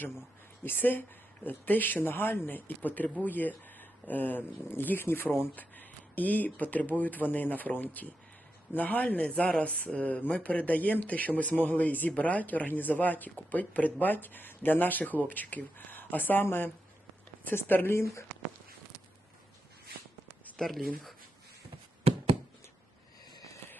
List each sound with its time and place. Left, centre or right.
0.6 s speech: left
5.5 s speech: left
20.6 s speech: centre